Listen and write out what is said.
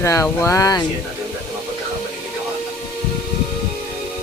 Larawan. Natin lahat ng mga pagkakamaling nagawa.